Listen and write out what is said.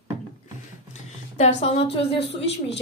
Ders anlatıyoruz diye su içmeyeceğim.